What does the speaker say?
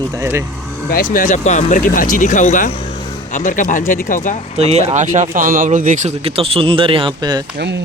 रे। Guys, मैं आज आपको अमर की भाजी दिखाऊंगा, अमर का भांजा दिखाऊंगा। तो ये आशा फार्म आप लोग देख सकते हो, कितना सुंदर यहाँ पे है।